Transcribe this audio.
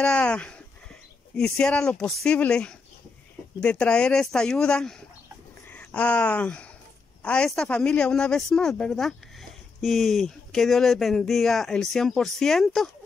Hiciera lo posible de traer esta ayuda a esta familia una vez más, ¿verdad? Y que Dios les bendiga el 100%.